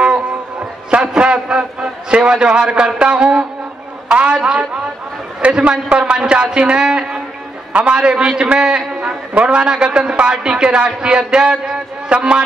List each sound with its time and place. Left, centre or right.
0.8 s a sound: right
3.0 s a man's voice: right
7.7 s a man's voice: right
8.0 s a man's voice: right
9.3 s a man's voice: right